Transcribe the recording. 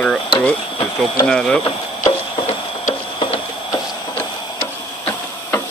Up through it. Just open that up.